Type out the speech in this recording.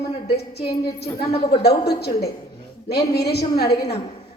ఏమైనా dress change వచ్చిందా నాకు ఒక డౌట్ వచ్చిండే. నేను వీరేశంని అడిగిన.